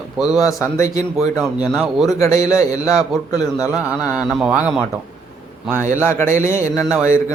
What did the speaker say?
பொதுவாக சந்தைக்குன்னு போயிட்டோம் அப்படின்னு சொன்னால் ஒரு கடையில் எல்லா பொருட்கள் இருந்தாலும் ஆனால் நம்ம வாங்க மாட்டோம். எல்லா கடையிலையும் என்னென்ன இருக்குன்னு.